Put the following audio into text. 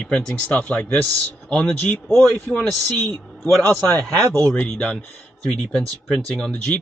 Printing stuff like this on the Jeep, or if you want to see what else I have already done 3D printing on the Jeep.